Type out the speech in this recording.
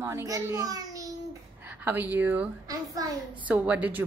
Morning, Good morning. How are you? I'm fine. So what did you